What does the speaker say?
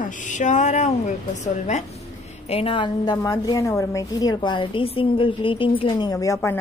ஷுவராக உங்களுக்கு சொல்வேன். ஏன்னா அந்த மாதிரியான ஒரு material quality single ஃப்ளீட்டிங்ஸில் நீங்கள் வியர் பண்ண.